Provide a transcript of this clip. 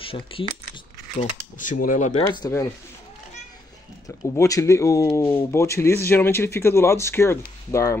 Aqui, então, o simulelo aberto, tá vendo? O bolt release geralmente ele fica do lado esquerdo da arma.